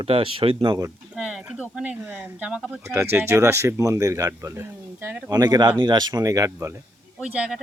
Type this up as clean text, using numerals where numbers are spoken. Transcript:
ওটা শহীদনগর। হ্যাঁ, কিন্তু ওখানে জামা কাপড় ওটা হচ্ছে জোড়া শিব মন্দির ঘাট বলে, অনেকে রানী রাসমণি ঘাট বলে। ওই জায়গাটা।